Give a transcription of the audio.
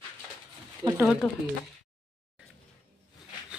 हटो हटो।